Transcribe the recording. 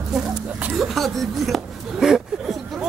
А, дебил.